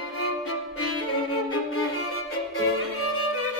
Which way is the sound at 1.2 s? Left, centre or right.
Left.